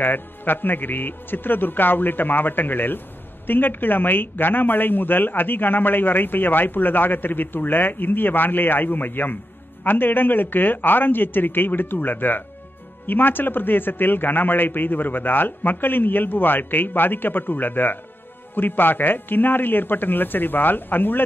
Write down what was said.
ரத்னகிரி, சித்ரதுர்கா உள்ளிட்ட மாவட்டங்களில் திங்கட்கிழமை கனமழை முதல் அதி கனமழை வரை பெய்ய வாய்ப்புள்ளதாக தெரிவித்துள்ள இந்திய வானிலை ஆய்வு மையம் அந்த இடங்களுக்கு ஆரஞ்சு எச்சரிக்கை விடுத்துள்ளது. இமாச்சல பிரதேசத்தில் கனமழை பெய்து வருவதால் மக்களின் இயல்பு வாழ்க்கை பாதிக்கப்பட்டுள்ளது. குறிப்பாக கின்னாரில் ஏற்பட்ட நிலச்சரிவால் அங்குள்ள